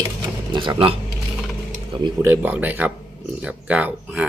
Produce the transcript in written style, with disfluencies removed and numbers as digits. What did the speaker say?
นะครับเนาะ ก็มีผู้ใดบอกได้ครับนี่ครับ95